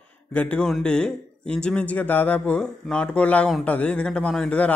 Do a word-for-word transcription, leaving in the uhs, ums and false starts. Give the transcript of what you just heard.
గట్టిగా ఉండి ఇంచుమించుగా దాదాపు నాటుకోడిలాగా ఉంటుంది. ఎందుకంటే మనం ఇంటి దగ్గర.